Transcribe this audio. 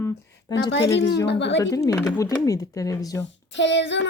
Bence televizyon burada değil miydi? Bu değil miydi televizyon? Televizyon.